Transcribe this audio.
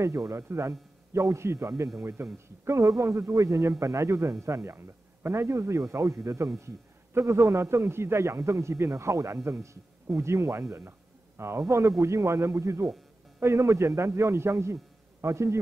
久了，自然妖气转变成为正气。更何况是诸位前贤本来就是很善良的，本来就是有少许的正气。这个时候呢，正气再养正气，变成浩然正气，古今完人呐！啊，放着古今完人不去做，而且那么简单，只要你相信啊，亲近。